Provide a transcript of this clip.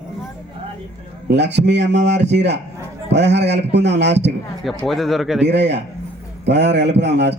లక్ష్మీ అమ్మవారి చీర 16 కలుపుకుందాం లాస్ట్కి. ఇక పోతే దొరకదు. వీరయ్య 16 కలుపుదాం లాస్ట్.